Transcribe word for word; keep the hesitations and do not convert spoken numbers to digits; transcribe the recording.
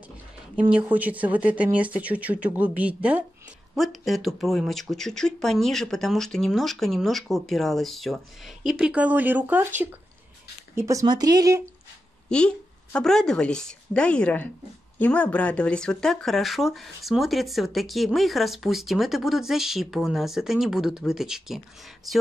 И мне хочется вот это место чуть-чуть углубить, да? Вот эту проймочку чуть-чуть пониже, потому что немножко-немножко упиралось все. И прикололи рукавчик, и посмотрели, и обрадовались, да, Ира? И мы обрадовались. Вот так хорошо смотрятся вот такие. Мы их распустим, это будут защипы у нас, это не будут выточки. Все.